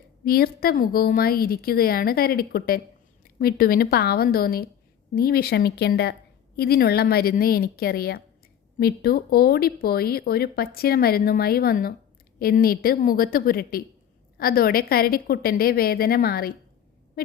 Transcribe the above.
വീർത്ത മുഖവുമായി ഇരിക്കുകയാണ് കരടിക്കുട്ടൻ. മിട്ടുവിന് പാവം തോന്നി. നീ വിഷമിക്കണ്ട, ഇതിനുള്ള മരുന്ന് എനിക്കറിയാം. മിട്ടു ഓടിപ്പോയി ഒരു പച്ചില മരുന്നുമായി വന്നു. എന്നിട്ട് മുഖത്ത് പുരട്ടി. അതോടെ കരടിക്കുട്ടന്റെ വേദന മാറി.